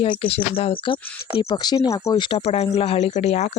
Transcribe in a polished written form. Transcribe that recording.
ಹಾಕಿಸಿಂದ ಅದಕ್ಕೆ ಈ ಪಕ್ಷಿನ ಯಾಕೋ ಇಷ್ಟಪಡಂಗಿಲ್ಲ ಹಳ್ಳಿ ಕಡೆ ಯಾಕೆ.